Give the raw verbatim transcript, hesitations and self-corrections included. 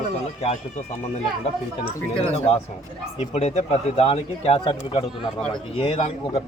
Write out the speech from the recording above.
క్యాష్తో సంబంధం లేకుండా పింఛన్ ఇస్తున్నది వాస్తవం. ఇప్పుడైతే ప్రతి దానికి క్యాస్ట్ సర్టిఫికేట్ అడుగుతున్నారు మనకి. ఏ దానికి ఒక.